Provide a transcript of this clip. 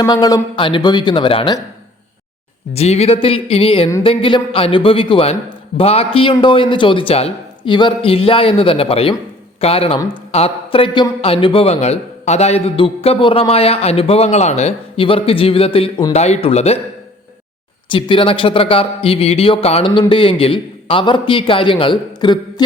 വിഷമങ്ങളും അനുഭവിക്കുന്നവരാണ്. ജീവിതത്തിൽ ഇനി എന്തെങ്കിലും അനുഭവിക്കുവാൻ ബാക്കിയുണ്ടോ എന്ന് ചോദിച്ചാൽ ഇവർ ഇല്ല എന്ന് തന്നെ പറയും. കാരണം അത്രയ്ക്കും അനുഭവങ്ങൾ, അതായത് ദുഃഖപൂർണമായ അനുഭവങ്ങളാണ് ഇവർക്ക് ജീവിതത്തിൽ ഉണ്ടായിട്ടുള്ളത്. ചിത്തിര നക്ഷത്രക്കാർ ഈ വീഡിയോ കാണുന്നുണ്ട് എങ്കിൽ അവർക്ക് ഈ കാര്യങ്ങൾ കൃത്യ